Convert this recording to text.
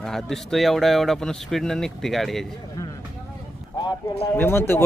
हा दिसतो एवढा एवढा, पण स्पीडनं निघते गाडी याची. मी म्हणतो.